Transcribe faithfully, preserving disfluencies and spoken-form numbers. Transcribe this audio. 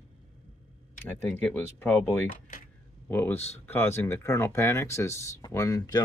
I think it was probably what was causing the kernel panics, as one gentleman.